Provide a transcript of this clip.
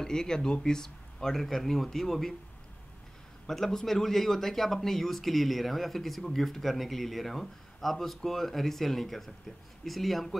एक या दो पीस ऑर्डर करनी होती है, वो भी मतलब उसमें रूल यही होता है कि आप अपने यूज़ के लिए ले रहे हो या फिर किसी को गिफ्ट करने के लिए ले रहे हो, आप उसको रीसेल नहीं कर सकते। इसलिए हमको।